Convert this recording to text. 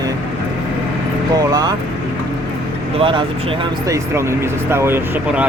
Pola. Dwa razy przejechałem z tej strony, mi zostało jeszcze po.